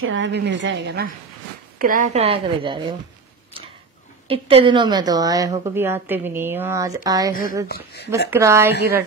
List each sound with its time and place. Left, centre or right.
0.0 s a woman's voice: right; by 2.9 s centre
4.3 s a woman's voice: right
7.6 s speech: left
8.3 s a woman's voice: centre